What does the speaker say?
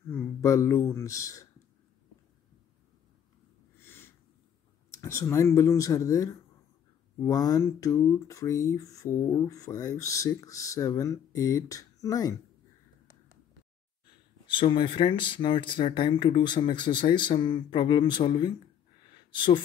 balloons. So 9 balloons are there. 1, 2, 3, 4, 5, 6, 7, 8, 9. So my friends, now it's the time to do some exercise, some problem solving. So